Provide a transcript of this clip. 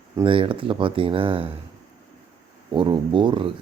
இந்த இடத்துல பார்த்தீங்கன்னா ஒரு போர் இருக்குது.